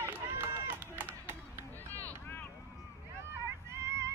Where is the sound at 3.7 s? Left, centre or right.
Right.